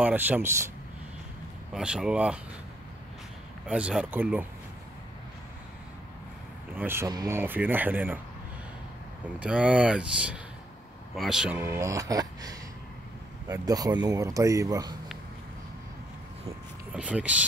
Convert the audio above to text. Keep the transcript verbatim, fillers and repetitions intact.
الشمس ما شاء الله، أزهر كله ما شاء الله. في نحل هنا ممتاز ما شاء الله. الدخن أمور طيبة. الفكس.